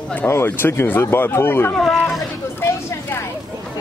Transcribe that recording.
I don't like chickens, they're bipolar.